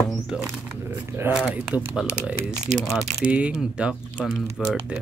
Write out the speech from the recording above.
Yung DAC converter. Ito pala guys, yung ating DAC converter.